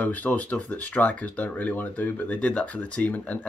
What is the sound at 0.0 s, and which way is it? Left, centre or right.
Speech, left.